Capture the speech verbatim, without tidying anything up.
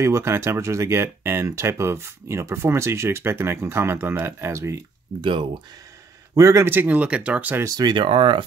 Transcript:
You what kind of temperatures they get and type of you know performance that you should expect, and I can comment on that as we go. We are gonna be taking a look at Darksiders three. There are a